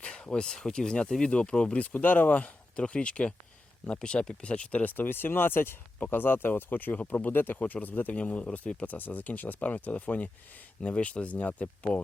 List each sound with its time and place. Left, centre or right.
0.0 s speech: centre